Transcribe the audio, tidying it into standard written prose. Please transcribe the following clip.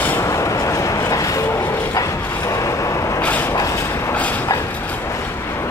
(no speech)